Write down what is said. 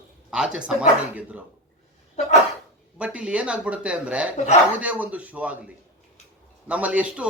ಆಚೆ ಸಮಾಜದಲ್ಲಿ ಗೆದ್ರು ಅವರು. ಬಟ್ ಇಲ್ಲಿ ಏನಾಗ್ಬಿಡುತ್ತೆ ಅಂದ್ರೆ, ಯಾವುದೇ ಒಂದು ಶೋ ಆಗಲಿ, ನಮ್ಮಲ್ಲಿ ಎಷ್ಟು.